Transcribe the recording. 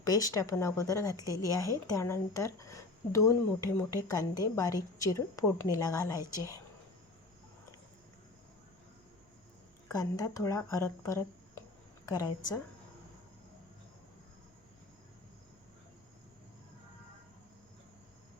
Paste आपण अगोदर घातलेली आहे. त्यानंतर दोन मोठे मोठे कांदे बारीक चिरून फोडणीला घालायचे. कांदा थोडा परत परत करायचा.